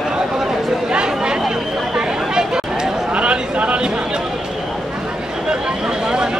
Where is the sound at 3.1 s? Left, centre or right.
Right.